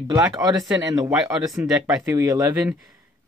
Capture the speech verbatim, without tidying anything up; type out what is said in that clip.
Black Artisan and the White Artisan deck by Theory eleven.